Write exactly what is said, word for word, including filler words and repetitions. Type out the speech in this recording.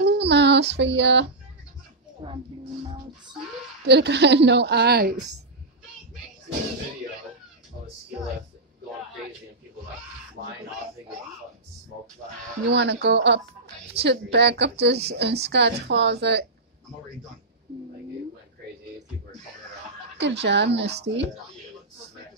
Blue mouse for ya. They got no eyes. Video of a ski lift going crazy and people like flying off and getting fucking smoked by it. You want to go up to back up this in Scott's closet? I'm already done. Like it went crazy. People were coming around. Good job, Misty.